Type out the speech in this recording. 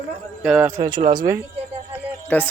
যারা রাস্তায় চলে আসবে। এটা।